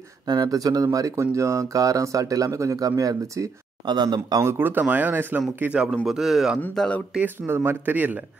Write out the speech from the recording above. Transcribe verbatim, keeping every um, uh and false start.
நான் நேற்று சொன்னது மாதிரி கொஞ்சம் காரம் சால்ட் எல்லாமே கொஞ்சம் கம்மியாக இருந்துச்சு. அது அந்த அவங்க கொடுத்த மயோனைஸில் முக்கி சாப்பிடும்போது அந்த அளவு டேஸ்ட் இருந்தது மாதிரி தெரியல.